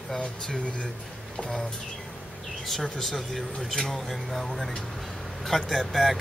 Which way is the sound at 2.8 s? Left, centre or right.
Centre.